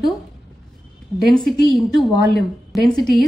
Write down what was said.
To density into volume. Density.